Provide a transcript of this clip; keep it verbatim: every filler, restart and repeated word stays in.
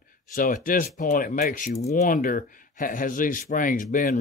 So at this point, it makes you wonder, has these springs been